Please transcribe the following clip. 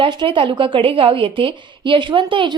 राष्ट्रे, तालुका कडेगाव येथे यशवंत.